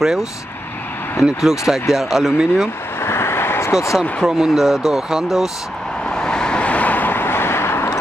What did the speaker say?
Rails, and it looks like they are aluminium. It's got some chrome on the door handles.